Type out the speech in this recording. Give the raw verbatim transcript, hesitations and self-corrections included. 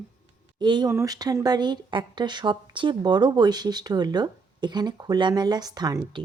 এই অনুষ্ঠান বাড়ির একটা সবচেয়ে বড় বৈশিষ্ট্য হলো এখানে খোলামেলা স্থানটি।